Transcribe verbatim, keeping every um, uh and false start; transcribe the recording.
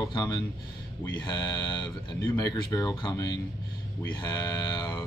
Coming. We have a new Maker's Barrel coming. We have